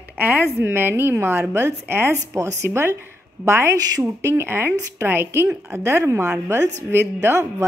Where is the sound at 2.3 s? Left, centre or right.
Right.